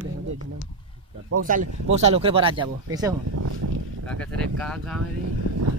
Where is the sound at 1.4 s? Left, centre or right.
Right.